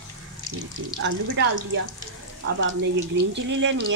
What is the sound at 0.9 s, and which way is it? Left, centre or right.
Speech, right.